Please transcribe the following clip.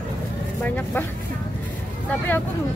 Banyak banget. Tapi aku